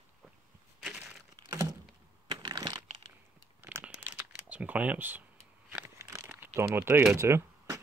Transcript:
Some clamps. Don't know what they go to.